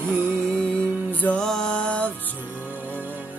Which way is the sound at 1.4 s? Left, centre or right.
Centre.